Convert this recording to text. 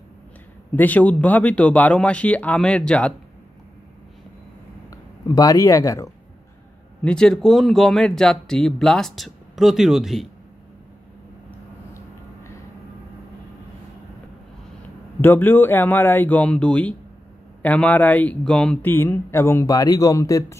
দেশে উদ্ভাবিত বারোমাসি আমের জাত বাড়ি 11। নিচের কোন গমের জাতটি ব্লাস্ট প্রতিরোধী? WMRI গম 2, MRI গম 3 এবং বাড়ি গম 33।